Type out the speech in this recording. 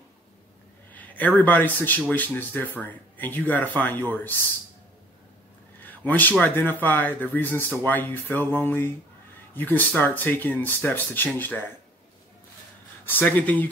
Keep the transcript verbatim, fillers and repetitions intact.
Everybody's situation is different, and you gotta find yours. Once you identify the reasons to why you feel lonely, you can start taking steps to change that. Second thing you